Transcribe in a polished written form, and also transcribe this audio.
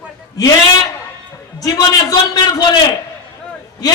এ জীবনে জন্মের পরে।